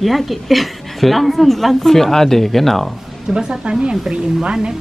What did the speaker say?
Ya, langsung, langsung. Für Ade, genau. Coba saya tanya yang 3 in 1 ya.